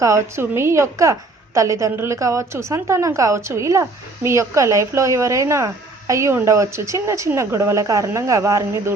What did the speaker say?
కావచ్చు, మీ యొక్క తల్లిదండ్రులు కావచ్చు, సంతానం కావచ్చు, ఇలా మీ యొక్క లైఫ్లో ఎవరైనా అయ్యి ఉండవచ్చు. చిన్న చిన్న గొడవల కారణంగా వారిని.